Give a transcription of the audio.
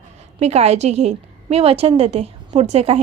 मी काळजी घेईन. मी वचन देते. पुढचे काही.